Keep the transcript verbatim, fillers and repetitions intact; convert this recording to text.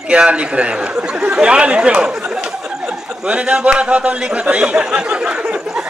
क्या लिख रहे हो? क्या लिखे हो? तूने जब बोला था तो लिखत नहीं।